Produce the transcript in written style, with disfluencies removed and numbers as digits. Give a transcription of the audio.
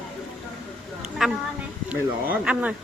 มันร้อนไหม ไม่ร้อน อ้ำหน่อย